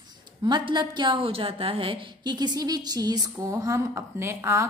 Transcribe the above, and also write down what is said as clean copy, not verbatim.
मतलब क्या हो जाता है कि किसी भी चीज़ को हम अपने आँख।